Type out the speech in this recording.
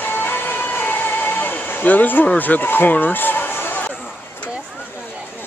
Yeah, there's runners at the corners.